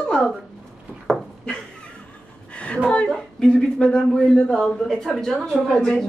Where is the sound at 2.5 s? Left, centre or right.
Left.